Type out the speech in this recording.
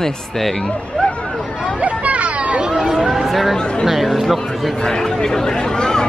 This thing. Is there? No, there's lockers, isn't there?